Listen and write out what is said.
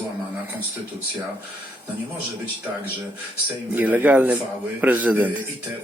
Złamana konstytucja. No nie może być tak, że Sejm wydaje Nielegalny uchwały prezydent. I te